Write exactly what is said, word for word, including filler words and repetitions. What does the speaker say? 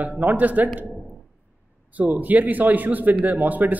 Not just that, so here we saw issues when the MOSFET is